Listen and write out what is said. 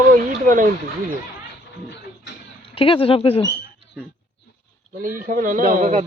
ই দেবে না কিন্তু, বুঝলে? ঠিক আছে সব কিছু। মানে ই খাবে না, না।